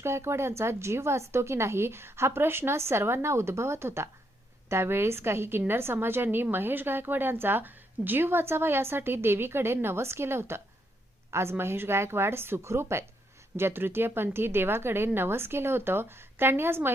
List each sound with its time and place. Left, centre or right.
0.0 s a woman's voice: right